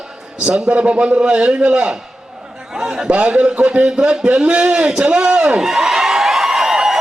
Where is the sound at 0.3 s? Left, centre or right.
Centre.